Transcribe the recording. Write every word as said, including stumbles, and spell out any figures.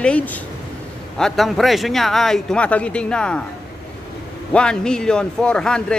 Mileage. At ang presyo niya ay tumataginting na one million four hundred.